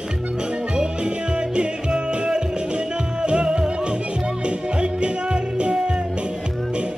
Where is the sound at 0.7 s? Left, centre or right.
Right.